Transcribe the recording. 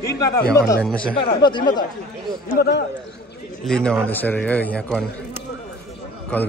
यहाँ अनलाइनमै छ, लिनु आउँदैछ अरे है। यहाँ कल।